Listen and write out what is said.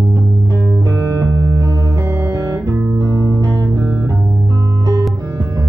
(no speech)